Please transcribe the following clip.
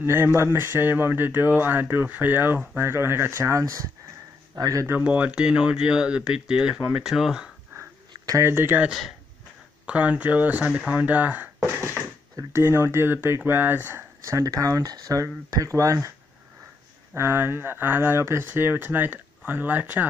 Name what machine you want me to do, and I do it for you when I got a chance. I can do more Dino deal, the big deal if you want me to. Can you get Crown Jewel 70 pounder, the Dino deal, the big red 70 pound. So pick one, and I hope to see you tonight on the live chat.